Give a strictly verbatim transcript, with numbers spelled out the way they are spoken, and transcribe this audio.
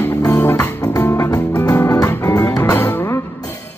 (no speech)